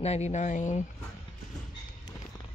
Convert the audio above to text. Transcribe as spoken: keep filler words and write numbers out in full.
ninety-nine.